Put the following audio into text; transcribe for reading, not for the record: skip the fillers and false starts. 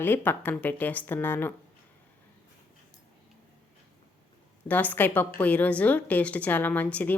పక్కన పెట్టేస్తున్నాను. దోసకాయ పప్పు ఈరోజు టేస్ట్ చాలా మంచిది.